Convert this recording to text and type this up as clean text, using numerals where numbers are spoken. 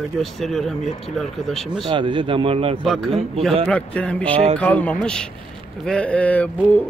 Gösteriyor hem yetkili arkadaşımız. Sadece damarlar kalıyor. Bakın Bu da yaprak denen bir şey kalmamış ve bu.